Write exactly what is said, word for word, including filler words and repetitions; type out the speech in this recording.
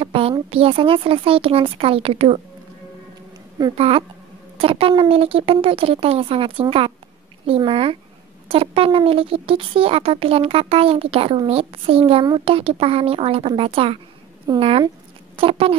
Cerpen biasanya selesai dengan sekali duduk. empat. Cerpen memiliki bentuk cerita yang sangat singkat. lima. Cerpen memiliki diksi atau pilihan kata yang tidak rumit sehingga mudah dipahami oleh pembaca. enam. Cerpen.